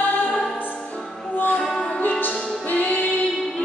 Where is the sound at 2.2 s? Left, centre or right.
Left.